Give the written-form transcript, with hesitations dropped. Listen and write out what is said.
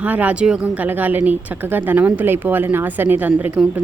మహారాజయోగం కలగాలని, చక్కగా ధనవంతులైపోవాలని ఆశ అనేది అందరికీ ఉంటుంది.